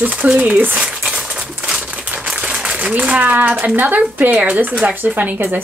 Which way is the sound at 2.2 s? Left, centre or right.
Right.